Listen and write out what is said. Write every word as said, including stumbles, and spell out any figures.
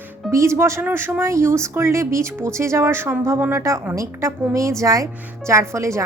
বীজ বসানোর সময় ইউজ করলে বীজ পচে যাওয়ার সম্ভাবনাটা অনেকটা কমে যায়, যার ফলে।